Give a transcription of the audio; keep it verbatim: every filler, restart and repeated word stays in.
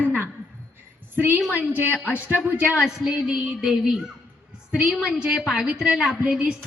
स्त्री म्हणजे अष्टभुजा असलेली देवी, स्त्री म्हणजे पावित्र्य लाभलेली.